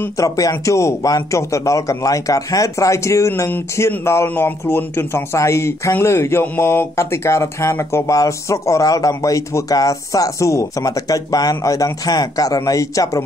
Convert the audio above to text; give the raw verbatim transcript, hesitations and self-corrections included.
ត្រពាំងជោបានចុះទៅដល់កន្លែងកើតហេតុស្រាវជ្រាវនិងឈានដល់នាំខ្លួនជនសង្ស័យខាងលើយកមកអធិការដ្ឋាននគរបាលស្រុកអូរ៉ាល់ដើម្បីធ្វើការសាកសួរ។ សមត្ថកិច្ចបានឲ្យដឹងថាករណីចាប់រ